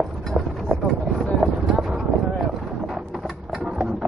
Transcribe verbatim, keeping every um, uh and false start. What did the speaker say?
That's the sculpture.